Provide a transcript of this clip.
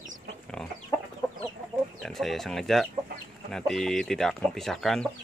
Oh. Dan saya sengaja nanti tidak akan pisahkan.